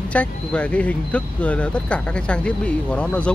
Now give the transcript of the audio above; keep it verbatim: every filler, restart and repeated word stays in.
Trách về cái hình thức rồi là tất cả các cái trang thiết bị của nó nó giống.